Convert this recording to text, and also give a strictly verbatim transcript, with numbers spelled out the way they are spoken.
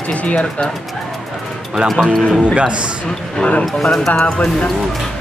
C C R ka. Walang panghugas. Parang, parang kahapon lang. Oo.